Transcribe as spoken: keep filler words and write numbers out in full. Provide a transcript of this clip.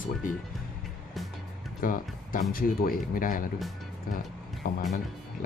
สวยดี ก็จำชื่อตัวเองไม่ได้แล้วด้วย ก็ประมาณนั้น